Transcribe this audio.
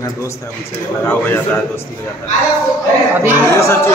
दोस्त है, उनसे लगाव हो जाता है, दोस्ती हो जाता है। अभी ये सब चीज़।